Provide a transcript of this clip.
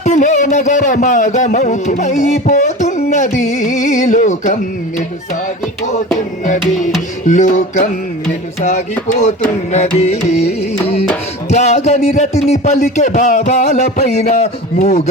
నగరమాగమవుతుమైపోతున్నది లోకం ఎటు సాగిపోతున్నది, లోకం ఎటు సాగిపోతున్నది. త్యాగ నిరతిని పలికే భావాలపైన మూగ.